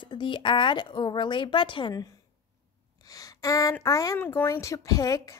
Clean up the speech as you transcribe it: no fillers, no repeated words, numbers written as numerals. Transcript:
The add overlay button. And I am going to pick